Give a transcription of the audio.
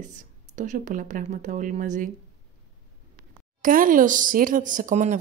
Τόσο πολλά πράγματα όλοι μαζί. Καλώς ήρθατε σε ακόμα ένα